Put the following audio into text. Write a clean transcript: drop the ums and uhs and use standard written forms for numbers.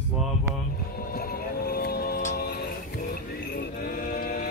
Слава.